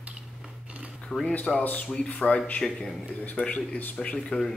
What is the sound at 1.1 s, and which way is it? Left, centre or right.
Speech, centre.